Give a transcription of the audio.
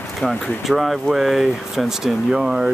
Concrete driveway, fenced-in yard.